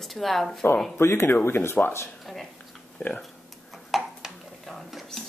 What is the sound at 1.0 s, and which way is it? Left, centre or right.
Speech, left.